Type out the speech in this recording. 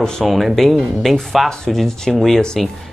O som, né? Bem, bem fácil de distinguir assim.